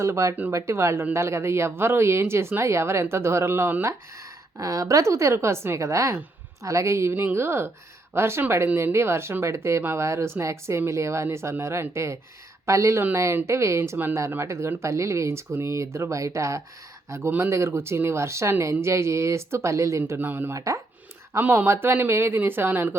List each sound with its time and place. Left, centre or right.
0.0 s speech: right
4.5 s speech: right
20.0 s speech: right
20.5 s speech: right
21.3 s speech: right